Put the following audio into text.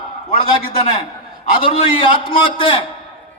ಒಳಗಾಗಿದ್ದಾನೆ. ಅದರಲ್ಲೂ ಈ ಆತ್ಮಹತ್ಯೆ.